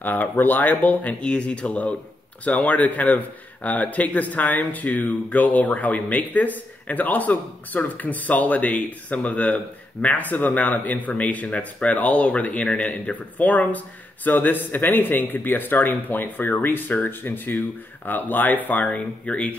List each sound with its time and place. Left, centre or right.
0.0 s speech: left
1.2 s a man's voice: centre